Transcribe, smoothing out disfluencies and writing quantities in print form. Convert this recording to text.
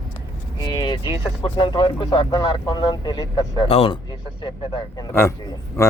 ఈ జీసస్ పుట్టినంత వరకు స్వర్గం నరకం ఉందని తెలియదు కదా సార్. అవును. జీసస్ చెప్పేదాకా కిందకు వచ్చి.